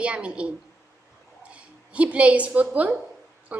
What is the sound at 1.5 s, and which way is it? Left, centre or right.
A woman's voice, centre.